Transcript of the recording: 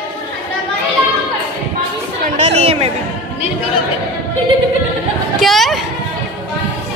ठंडा नहीं है मैं भी। क्या है?